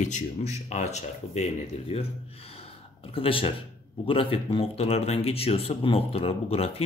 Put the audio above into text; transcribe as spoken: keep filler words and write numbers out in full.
Geçiyormuş. A çarpı B nedir diyor. Arkadaşlar bu grafik bu noktalardan geçiyorsa bu noktalar bu grafiğin